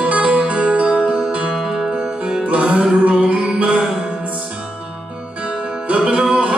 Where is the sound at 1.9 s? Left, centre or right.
Right.